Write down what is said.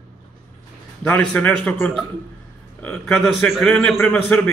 Da li se nešto kada se krene prema Srbiji?